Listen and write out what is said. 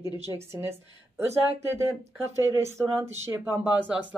Gireceksiniz. Özellikle de kafe, restoran işi yapan bazı aslan.